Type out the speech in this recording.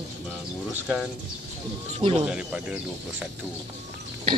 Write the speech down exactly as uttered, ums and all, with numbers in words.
Menguruskan sepuluh daripada dua puluh satu.